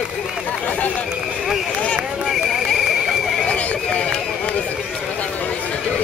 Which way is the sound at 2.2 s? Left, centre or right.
Centre.